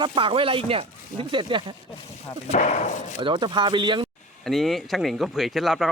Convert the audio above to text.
รับปากไว้อะไรอีกเนี่ยถึงเสร็จเนี่ย พาไป เดี๋ยวจะพาไปเลี้ยง อันนี้ช่างเหน่งก็เผยเคล็ดลับแล้วครับ